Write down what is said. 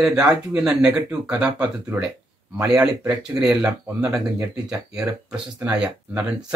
രാജു എന്ന നെഗറ്റീവ് കഥാപാത്രത്തിലൂടെ മലയാളി പ്രേക്ഷകരെയെല്ലാം ഒന്നടങ്കം ഞെട്ടിച്ച ഏറെ പ്രശസ്തനായ നടൻ.